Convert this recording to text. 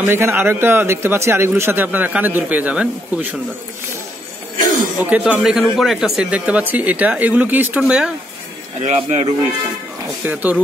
আমরা এখানে আরো একটা দেখতে পাচ্ছি, আর এগুলোর সাথে আপনারা কানের দুল পেয়ে যাবেন, খুবই সুন্দর। ওকে, তো আমরা এখানে উপরে একটা সেট দেখতে পাচ্ছি, এটা এগুলো কি স্টোন ভাইয়া? আপনার রুবি স্টোন। ওকে, তো।